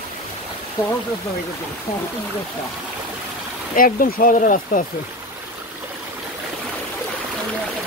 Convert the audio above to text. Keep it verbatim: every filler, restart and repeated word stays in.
সহজ রাস্তা হয়ে গেছে, সহজ রাস্তা, একদম সহজ একটা রাস্তা আছে।